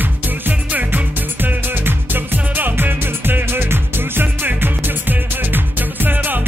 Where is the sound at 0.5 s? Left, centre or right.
Right.